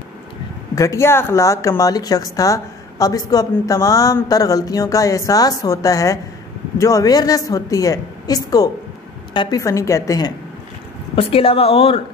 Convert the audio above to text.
घटिया अखलाक का मालिक शख्स था, अब इसको अपनी तमाम तर गलतियों का एहसास होता है, जो अवेयरनेस होती है, इसको एपिफनी कहते हैं। उसके अलावा और।